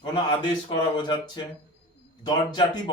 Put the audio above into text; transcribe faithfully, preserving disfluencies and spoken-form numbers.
কোনো আদেশ করা বোঝাচ্ছে। দরজাটি।